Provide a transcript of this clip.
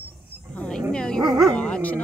I know you're watching.